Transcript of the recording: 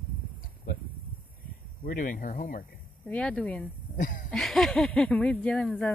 But we're doing her homework. We are doing. Мы делаем за